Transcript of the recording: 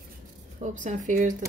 Hopes and fears.